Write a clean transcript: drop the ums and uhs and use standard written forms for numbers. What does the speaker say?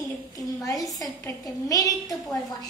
சிங்கத்தின் வலு சர்ப்பத்தை மிதித்து போடுவாய்.